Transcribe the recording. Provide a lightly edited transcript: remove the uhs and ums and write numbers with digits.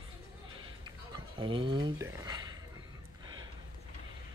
Come on down.